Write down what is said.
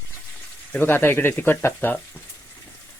हे बघा, आता इकडे तिखट टाकता.